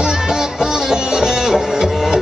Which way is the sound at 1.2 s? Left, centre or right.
Centre.